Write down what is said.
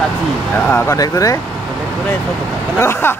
Aji. Heeh, kondekture? Kondekture sapa gak kenal.